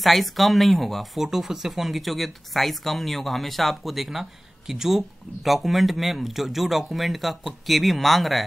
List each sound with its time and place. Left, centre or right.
0.0 s speech: centre